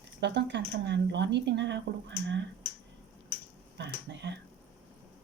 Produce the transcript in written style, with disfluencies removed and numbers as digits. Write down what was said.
เราต้องการทำงานร้อนนิดนึงนะคะคุณลูกค้า ปาดนะคะ